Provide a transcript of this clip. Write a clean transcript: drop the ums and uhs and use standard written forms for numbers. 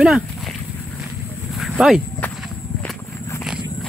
Na. Bye.